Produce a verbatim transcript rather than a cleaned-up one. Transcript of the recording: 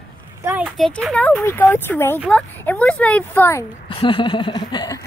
Guys, did you know we go to Wrangler? It was very fun.